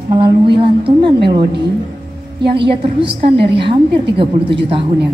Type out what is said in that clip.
Melalui lantunan melodi yang ia teruskan dari hampir 37 tahun yang